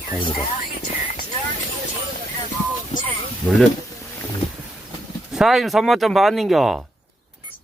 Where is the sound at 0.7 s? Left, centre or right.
Left.